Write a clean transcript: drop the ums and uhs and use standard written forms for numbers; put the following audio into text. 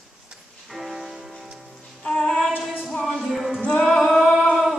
I just want you close.